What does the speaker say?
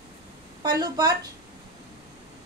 Pallu part.